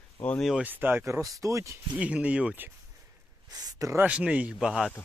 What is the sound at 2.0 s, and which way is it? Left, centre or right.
Speech, centre.